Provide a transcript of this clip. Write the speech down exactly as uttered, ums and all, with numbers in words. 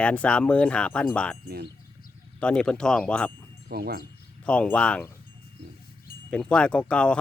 นสามหมื่นห้าพันบาท แม่น ตอนนี้เพิ่นท้องบ่ครับ ท้องว่าง ท้องว่าง เป็นควายเก่าๆ.